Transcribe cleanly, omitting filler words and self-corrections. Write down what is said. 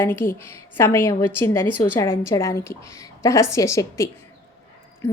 సమయం వచ్చిందని సూచించడానికి రహస్య శక్తి.